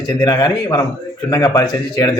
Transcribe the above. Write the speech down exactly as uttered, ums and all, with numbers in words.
చెందినా కానీ మనం క్షుణ్ణంగా పరిశీలించి చేయడం.